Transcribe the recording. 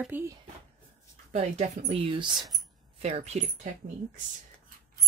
But I definitely use therapeutic techniques.